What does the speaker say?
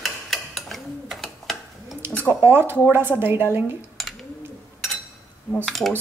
इसको और थोड़ा सा दही डालेंगे, ऑलमोस्ट 4।